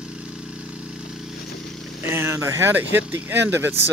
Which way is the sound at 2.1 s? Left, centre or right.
Right.